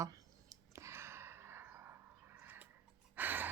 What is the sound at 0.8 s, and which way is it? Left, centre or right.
Sigh, right.